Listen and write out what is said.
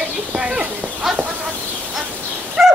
Ich weiß nicht.